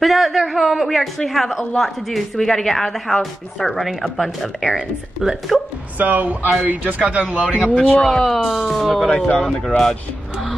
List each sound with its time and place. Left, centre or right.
0.0 s a woman's voice: centre
5.2 s speech: centre
5.9 s speech: right
8.0 s a woman's voice: centre
9.3 s speech: left
9.7 s speech: centre